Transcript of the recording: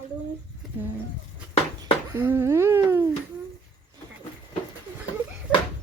ลุง อืม